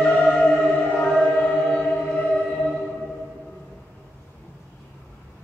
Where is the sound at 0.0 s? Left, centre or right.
Centre.